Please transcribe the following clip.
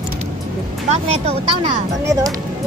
Bak le to utau na. Bak le to.